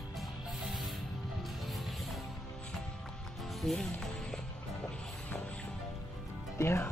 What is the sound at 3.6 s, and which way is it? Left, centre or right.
Speech, centre.